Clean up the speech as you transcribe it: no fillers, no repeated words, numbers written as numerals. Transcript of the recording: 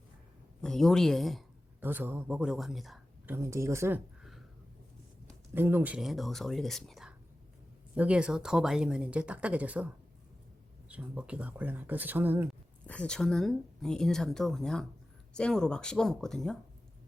요리에 넣어서 먹으려고 합니다. 그러면 이제 이것을 냉동실에 넣어서 얼리겠습니다. 여기에서 더 말리면 이제 딱딱해져서 좀 먹기가 곤란해요. 그래서 저는 인삼도 그냥 생으로 막 씹어 먹거든요.